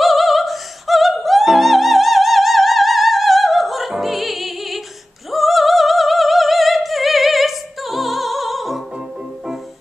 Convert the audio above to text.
Amor mi protesto.